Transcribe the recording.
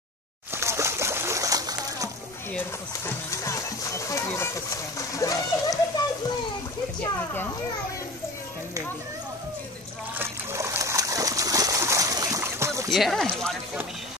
Beautiful swimming. That's a beautiful swim. I love it. Come get me again. Okay, Ruby. Yeah. Water for me.